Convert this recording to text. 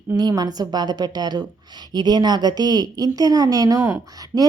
నీ మనసు బాధ పెట్టారు. ఇదే నా గతి, ఇంతేనా నేను?